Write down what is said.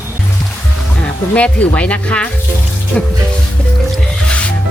คุณแม่ถือไว้นะคะ